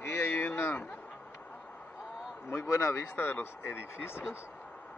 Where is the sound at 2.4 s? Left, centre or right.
Left.